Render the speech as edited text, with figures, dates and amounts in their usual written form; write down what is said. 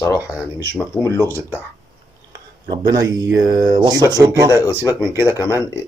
بصراحة يعني مش مفهوم اللغز بتاعها. ربنا يوصل سيبك من صوتنا. كده، سيبك من كده كمان.